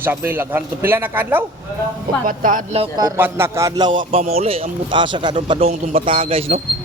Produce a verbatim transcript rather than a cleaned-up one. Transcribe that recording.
Isabel, aghanto pila na kaadlaw? Upat ka adlaw karon. Upat na kaadlaw wa pa mauli. Ang asa ka doon padong tong bata, guys, no.